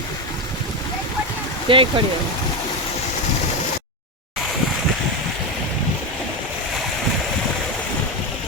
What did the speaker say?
Jay Khodiyar.